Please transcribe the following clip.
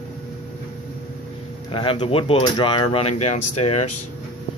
And I have the wood boiler dryer running downstairs.